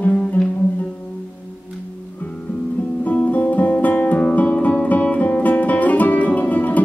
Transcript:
(no speech)